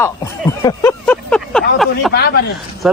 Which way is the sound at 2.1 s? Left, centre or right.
Left.